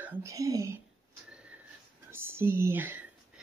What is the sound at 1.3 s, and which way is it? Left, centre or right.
Sniff, centre.